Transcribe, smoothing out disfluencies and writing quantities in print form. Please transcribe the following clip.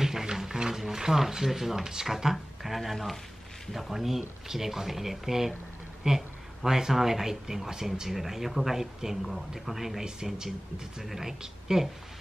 みたいな感じのと、手術の仕方、体のどこに切れ込み入れてで、おへその上が 1.5 センチぐらい、横が 1.5 で、この辺が1センチずつぐらい切って。